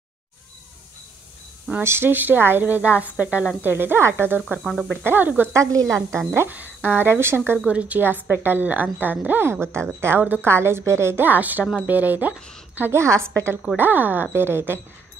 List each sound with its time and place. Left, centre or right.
1.8 s speech: right; by 3.4 s centre
3.6 s speech: right
4.6 s speech: centre
5.0 s speech: right
5.5 s speech: right
6.0 s speech: right
6.5 s speech: right
7.5 s speech: centre
9.4 s speech: right
11.2 s speech: right
12.4 s a woman's voice: centre
12.9 s speech: right
13.7 s speech: right